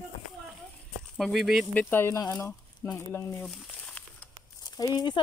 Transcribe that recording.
Magbibit-bit tayo ng ano, ng ilang niyog. Ay, isa.